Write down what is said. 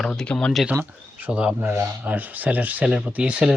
দিকে মন যেত না, শুধু আপনারা আর ছেলের প্রতি, এই ছেলের।